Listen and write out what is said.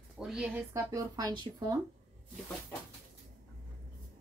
और ये है इसका pure fine chiffon दुपट्टा।